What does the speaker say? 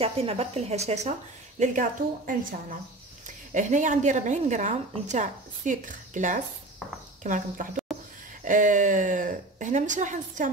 يعطينا برك الهشاشه للكاطو نتاعنا. هنايا عندي 40 غرام نتاع sucre glace كما راكم تلاحظوا. هنا مش راح نستعمل.